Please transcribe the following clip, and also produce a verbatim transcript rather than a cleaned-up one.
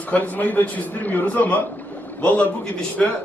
Karizmayı da çizdirmiyoruz ama vallahi bu gidişle.